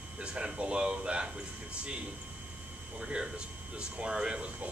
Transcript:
is kind of below that, which we can see over here. This corner of it was below.